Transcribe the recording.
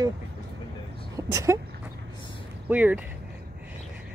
Weird.